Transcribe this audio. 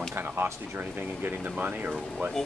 Kind of hostage or anything in getting the money or what?